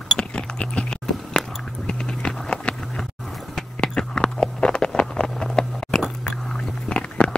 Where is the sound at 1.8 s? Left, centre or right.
Centre.